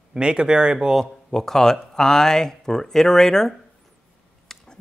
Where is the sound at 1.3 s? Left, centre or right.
Centre.